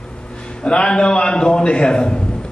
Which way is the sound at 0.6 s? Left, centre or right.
Left.